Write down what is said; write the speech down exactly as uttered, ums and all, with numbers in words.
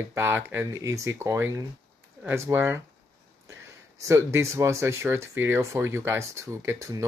Back and easygoing as well. So this was a short video for you guys to get to know.